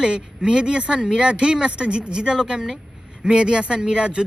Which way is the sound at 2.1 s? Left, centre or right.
Right.